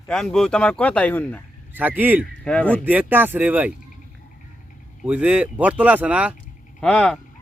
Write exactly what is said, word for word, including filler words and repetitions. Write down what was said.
এখন বউ তো আমার কথাই শুন না। শাকিল, হ্যাঁ ভাই। বুদ্ধি একটা আছে রে ভাই, ওই যে বটতলা আছে না? হ্যাঁ।